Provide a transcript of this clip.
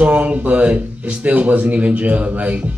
Song, but it still wasn't even drill. Like,